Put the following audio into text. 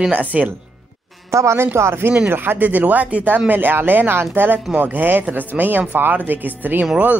in a Cell. طبعا انتوا عارفين ان لحد دلوقتي تم الإعلان عن 3 مواجهات رسميا في عرض Extreme Rules.